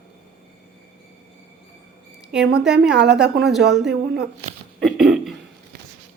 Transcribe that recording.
এর মধ্যে আমি আলাদা কোনো জল দেব না।